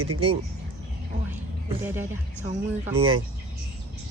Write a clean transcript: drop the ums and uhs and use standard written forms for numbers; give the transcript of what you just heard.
นิ่ง โอ้ย เดี๋ยวเดี๋ยวเดี๋ยวสองมือก่อน ๆนี่ไง